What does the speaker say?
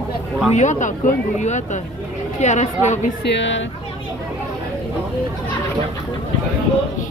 Guyu ta, Gung, guyu ta. Kiara Official.